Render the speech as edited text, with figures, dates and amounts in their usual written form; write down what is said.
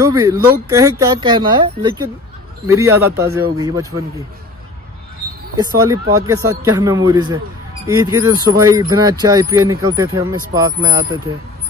जो भी लोग कहे क्या कहना है, लेकिन मेरी याद ताज़ा हो गई बचपन की। इस वाली पार्क के साथ क्या मेमोरीज है। ईद के दिन सुबह ही बिना चाय पिए निकलते थे हम, इस पार्क में आते थे।